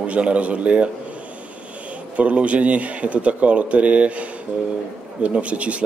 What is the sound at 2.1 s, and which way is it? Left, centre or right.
A man's voice, right.